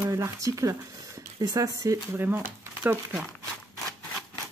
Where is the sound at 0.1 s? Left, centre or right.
Right.